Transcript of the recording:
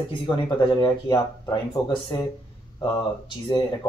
किसी को नहीं पता चलेगा कि आप प्राइम फोकस से चीज़ें रिकॉर्ड।